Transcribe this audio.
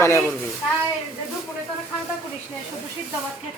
বানিয়ে পড়বি। তাই যে দুপুরে তোরা খাওয়া দাওয়া করিস না, শুধু সিদ্ধ ভাত খেয়ে।